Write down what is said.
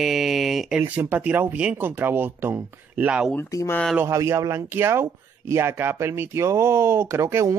Él siempre ha tirado bien contra Boston. La última los había blanqueado y acá permitió, creo que un